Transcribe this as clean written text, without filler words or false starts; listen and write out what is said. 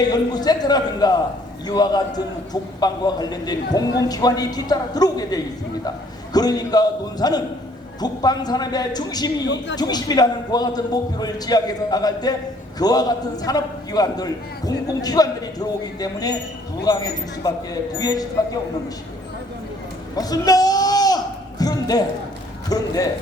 연구센터라든가 이와 같은 국방과 관련된 공공기관이 뒤따라 들어오게 되어 있습니다. 그러니까 논산은 국방산업의 중심이라는 그와 같은 목표를 지향해서 나갈 때 그와 같은 산업기관들, 공공기관들이 들어오기 때문에 부강해질 수밖에, 부해질 수밖에 없는 것이죠. 맞습니다. 그런데.